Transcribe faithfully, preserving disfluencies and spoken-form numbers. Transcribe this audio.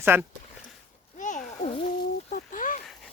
Son. Where? Oh, Papa.